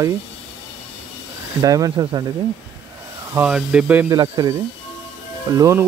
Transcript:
Dimensions అండి ఇది 78 లక్షలు. ఇది లోన్.